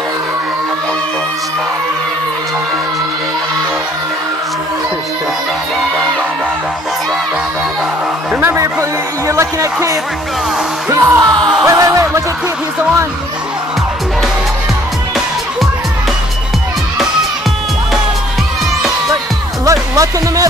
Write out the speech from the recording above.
Remember, you're looking at Keith. Wait, wait, wait, look at Keith, he's the one. Look in the middle.